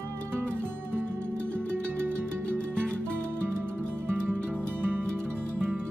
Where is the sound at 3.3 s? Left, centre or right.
Right.